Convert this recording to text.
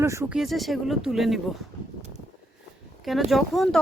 শুকিয়েছে সেগুলো তুলে নিব, কেন যখন।